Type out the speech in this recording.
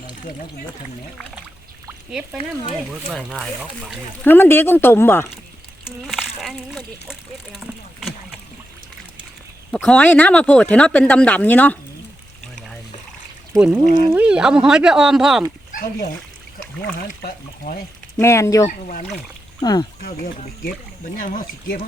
เก็บไปนำเด้ เบิดไว้ง่ายออกไป เฮ้ยมันดีกงตุ่มบ่ อันนี้บ่ดีโอ๊ยเจ็บเอว บักหอยนะมาโพดเถอะเนาะเป็นดำๆอยู่เนาะ หุ่นอุ้ยเอาบักหอยไปออมพร้อม เขาเลี้ยงหัวหารปะมะหอย แม่นอยู่ เมื่อวานนี่ เออ ข้าวเดียวก็ไปเก็บบัดยามเฮาสิเก็บ